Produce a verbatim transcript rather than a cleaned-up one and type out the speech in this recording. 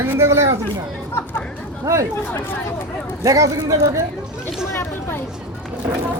দেখো লেখা আছে কিনা, লেখা আছে কিনা দেখো আগে। তোমার অ্যাপল পাই।